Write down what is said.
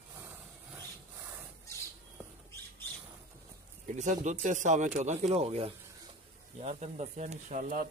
کھیڑی صاحب، ددھ تے اس حساب نال 14 کلو ہو گیا۔ یار، تینوں دسیا، انشاءاللہ۔